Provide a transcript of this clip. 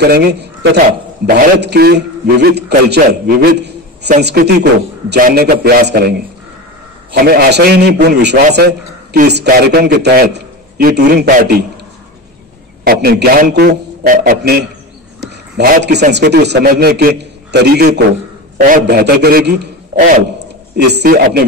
करेंगे तथा भारत के विविध कल्चर, विविध संस्कृति को जानने का प्रयास करेंगे। हमें आशा ही नहीं, पूर्ण विश्वास है कि इस कार्यक्रम के तहत ये टूरिंग पार्टी अपने ज्ञान को और अपने भारत की संस्कृति को समझने के तरीके को और बेहतर करेगी और इससे अपने।